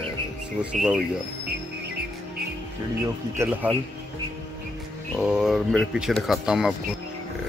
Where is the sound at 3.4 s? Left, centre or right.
Centre.